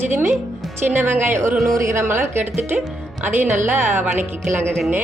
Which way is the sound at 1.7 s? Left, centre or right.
Right.